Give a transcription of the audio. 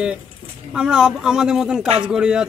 আমরা আমাদের মতন কাজ করে যাচ্ছি।